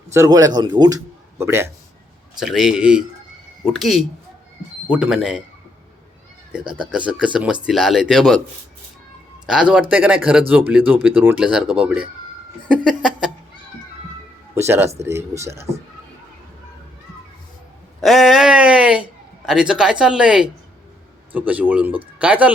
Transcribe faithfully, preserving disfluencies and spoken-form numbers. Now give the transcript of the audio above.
चल गोळ्या खाऊन घे, उठ बबड्या, चल रे, ए, उठ की, उठ म्हणे. ते आता कसं कसं मस्तीला आलंय ते बघ. आज वाटतंय का नाही खरंच झोपली, झोपेतून उठल्यासारखं बबड्या. हुशार असत रे, हुशार असत. ए, ए, अरे हिचं काय चाललंय? तू कशी वळून बघ, काय चाललंय?